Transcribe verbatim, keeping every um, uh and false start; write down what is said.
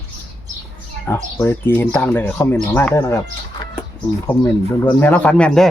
เอาไปตีเห็นตั้งเลยคอมเมนต์เข้ามาเด้อนะครับ อืมคอมเมนต์ด่วนๆแม่เราฝันแม่นเด้